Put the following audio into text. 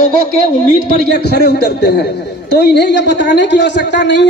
लोगों के उम्मीद पर यह खरे उतरते हैं, तो इन्हें यह बताने की आवश्यकता नहीं।